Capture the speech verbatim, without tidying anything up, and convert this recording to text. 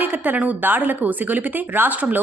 కార్యకర్తలను దాడులకు ఉసిగొలిపితే రాష్ట్రంలో.